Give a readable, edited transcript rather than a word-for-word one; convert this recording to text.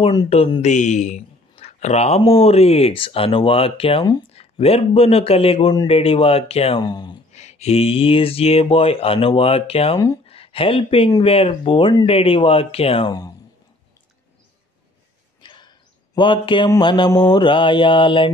ఉంటుంది. రాము రీడ్స్ అనువాక్యం వెర్బును కలిగుండెడి వాక్యం. He is a boy అనువాక్యం helping verb ఉండెడి వాక్యం. వాక్యం మనము రాయాలంటే.